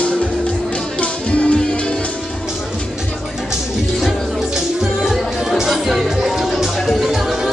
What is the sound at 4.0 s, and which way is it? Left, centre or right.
Music, centre.